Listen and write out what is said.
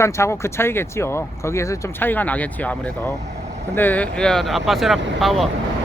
차고 그 차이겠지요. 거기에서 좀 차이가 나겠지요, 아무래도. 근데 아빠 세라핀 파워.